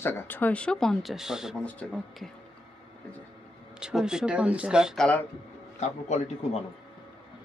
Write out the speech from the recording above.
টাকা। 650। 650 টাকা। ওকে। এই যে 650। স্কার্ট কালার, কাপড় কোয়ালিটি খুব ভালো।